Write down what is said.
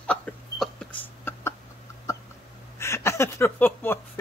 Folks. Anthropomorphic.